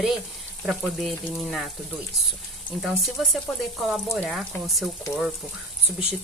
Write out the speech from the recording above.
Para poder eliminar tudo isso. Então, se você puder colaborar com o seu corpo, substituir